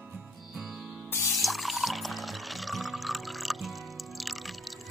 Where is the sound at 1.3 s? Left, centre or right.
Centre.